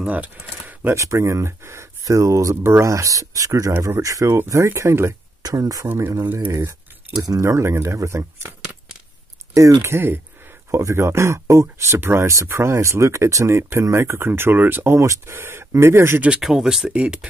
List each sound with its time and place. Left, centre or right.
0.0 s a sound: centre
0.9 s speech: right
2.5 s speech: right
4.6 s speech: right
5.4 s speech: right
5.9 s speech: right
7.2 s speech: right
7.4 s speech: right
9.5 s speech: right
15.0 s speech: right
15.3 s speech: right
16.3 s speech: centre